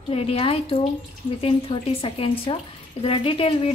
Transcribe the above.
Ready ಆಯಿತು within 30 seconds. ಇದರ detail.